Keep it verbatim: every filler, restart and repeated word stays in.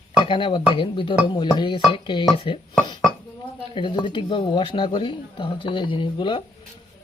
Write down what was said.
এখানে আবার দেখেন ভিতরে ময়লা হয়ে গেছে, খেয়ে গেছে। এটা যদি ঠিকভাবে ওয়াশ না করি, তাহলে হচ্ছে যে এই জিনিসগুলো।